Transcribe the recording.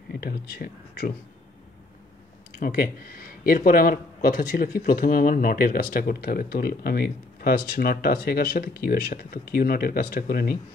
এটা হচ্ছে ট্রু। ওকে, এরপরে আমার কথা ছিল কি, প্রথমে আমার নটের কাজটা করতে হবে। তো আমি ফার্স্ট নটটা আছে একার সাথে, কিউ এর সাথে, তো কিউ নটের কাজটা করে নিই।